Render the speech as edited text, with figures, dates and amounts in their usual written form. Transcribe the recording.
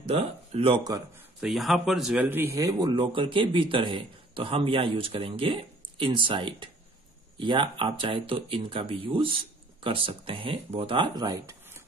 The locker. तो यहाँ पर ज्वेलरी है वो लॉकर के भीतर है, तो हम यहाँ यूज करेंगे इनसाइड, या आप चाहे तो इनका भी यूज कर सकते हैं, both are right.